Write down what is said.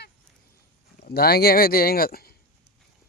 దానికి ఏమైతే ఏం కాదు.